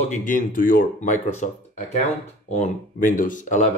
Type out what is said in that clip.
Logging into your Microsoft account on Windows 11.